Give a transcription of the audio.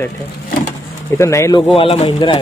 Set है। ये तो नए लोगों वाला महिंद्रा है।